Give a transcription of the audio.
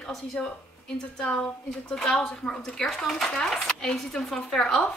Als hij zo in zijn totaal zeg maar op de kerstboom staat. En je ziet hem van ver af.